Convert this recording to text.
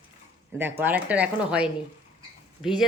দেখো আর একটার এখনও হয়নি, ভিজে।